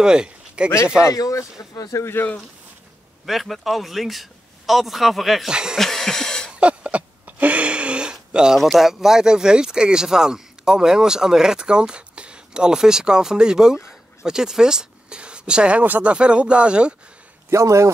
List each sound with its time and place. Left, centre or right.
0.0 s speech: centre
1.0 s speech: left
3.3 s a man's voice: centre
5.5 s speech: centre
5.8 s a sound: centre
6.5 s a sound: right
8.5 s speech: centre; by 15.8 s right
15.8 s speech: right
16.1 s speech: right
17.5 s a man's voice: right